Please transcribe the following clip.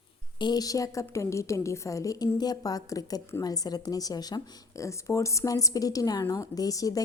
Asia cup 2025-ൽ India Pak cricket മത്സരത്തിന് ശേഷം sportsman സ്പിരിറ്റിനാണോ ദേശീയത?